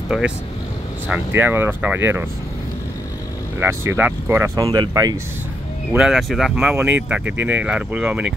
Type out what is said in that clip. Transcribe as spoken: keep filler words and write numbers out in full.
Esto es Santiago de los Caballeros, la ciudad corazón del país, una de las ciudades más bonitas que tiene la República Dominicana.